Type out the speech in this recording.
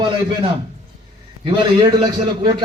అయిపోయినాం. ఇవాళ 7 లక్షల కోట్ల.